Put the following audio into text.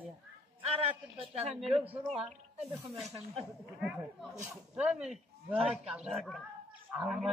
ኧረ አትበጣም። ገብስ ነው። በቃ በቃ።